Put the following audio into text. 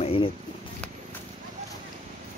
Mainit.